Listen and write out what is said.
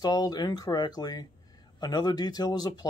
Installed incorrectly. Another detail was applied.